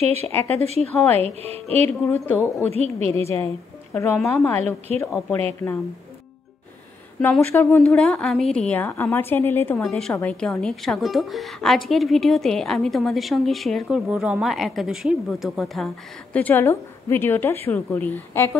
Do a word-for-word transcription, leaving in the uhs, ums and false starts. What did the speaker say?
শেষ একাদশী হওয়ায় এর গুরুত্ব অধিক বেড়ে যায়। রমা মা লক্ষ্মীর অপর এক নাম। নমস্কার বন্ধুরা, আমি রিয়া। আমার চ্যানেলে তোমাদের সবাইকে অনেক স্বাগত। আজকের ভিডিওতে আমি তোমাদের সঙ্গে শেয়ার করব রমা একাদশীর ব্রত কথা। তো চলো ভিডিওটা শুরু করি। এক।